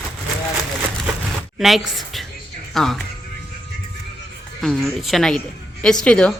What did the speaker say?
Next. ಹಾಂ, ಚೆನ್ನಾಗಿದೆ. ಎಷ್ಟಿದು?